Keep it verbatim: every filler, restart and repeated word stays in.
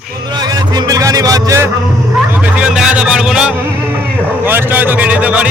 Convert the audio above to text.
বন্ধুরা, এখানে সিম্পল গানই বাজছে, তো বেশিক্ষণ দেখাতে পারবো না, ভয়েসটা হয়তো কেটে দিতে পারি।